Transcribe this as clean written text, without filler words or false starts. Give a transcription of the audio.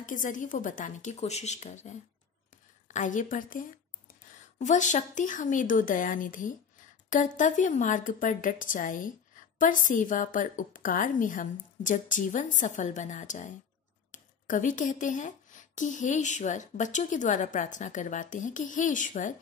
के जरिए वो बताने की कोशिश कर रहे हैं। आइए पढ़ते हैं। वह शक्ति हमें दो दयानिधि, कर्तव्य मार्ग पर डट जाए, पर सेवा पर उपकार में हम जग जीवन सफल बना जाए। कवि कहते हैं कि हे ईश्वर, बच्चों के द्वारा प्रार्थना करवाते हैं कि हे ईश्वर,